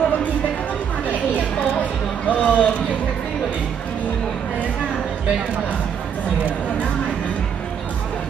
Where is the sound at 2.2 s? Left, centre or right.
Left.